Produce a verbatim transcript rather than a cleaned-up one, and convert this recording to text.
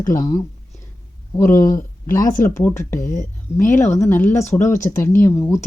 ஒரு கிளாஸில் போட்டுட்டு மேலே வந்து நல்லா சுட வச்ச தண்ணியை ஊற்றி.